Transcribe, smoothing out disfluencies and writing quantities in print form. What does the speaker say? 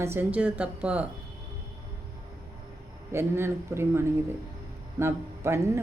நான் செஞ்சது தப்பா என்னன்னு எனக்கு புரிய மாட்டேங்குது. நான் பண்ண.